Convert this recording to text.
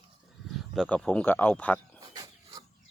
แล้วก็ผมก็เอาผัก